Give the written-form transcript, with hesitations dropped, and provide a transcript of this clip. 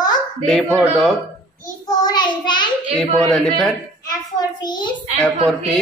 D for dog. E for elephant. E for elephant. F for fish. F for fish.